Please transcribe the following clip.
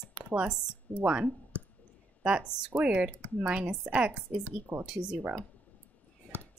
Plus 1, that squared minus x is equal to 0.